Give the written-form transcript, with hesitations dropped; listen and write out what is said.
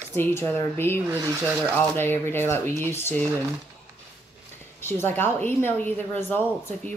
see each other, be with each other all day, every day like we used to. And she was like, I'll email you the results if you